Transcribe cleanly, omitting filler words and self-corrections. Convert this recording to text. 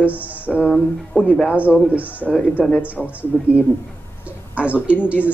Universum des Internets auch zu begeben. Also in dieses